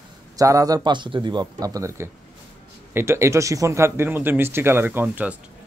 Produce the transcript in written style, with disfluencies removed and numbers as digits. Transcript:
4500-তে দিব আপনাদেরকে। এটা শিফন খাদির মধ্যে মিষ্টি কালারের কন্ট্রাস্ট।